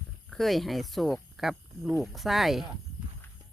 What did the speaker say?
เคยให้โชคกับลูกชาย